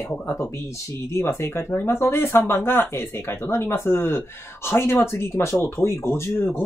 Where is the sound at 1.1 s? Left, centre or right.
Left.